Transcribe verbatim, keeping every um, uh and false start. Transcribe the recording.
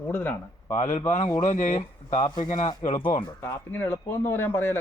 കൂടുതലാണ്. പാലുൽപാദനം കൂടുകയും ചെയ്യും, ടാപ്പിങ്ങിന് എളുപ്പമുണ്ട്. ടാപ്പിങ്ങിന് എളുപ്പമെന്ന് പറയാൻ പറയല.